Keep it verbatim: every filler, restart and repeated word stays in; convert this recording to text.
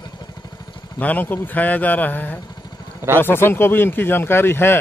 धानों को भी खाया जा रहा है। प्रशासन को भी इनकी जानकारी है।